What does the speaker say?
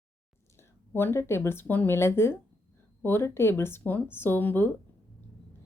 1.5 table spoon மிளகு, 1 table spoon சோம்பு.